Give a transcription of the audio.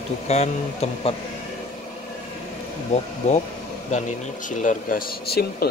Membutuhkan tempat box-box dan ini chiller guys, simple.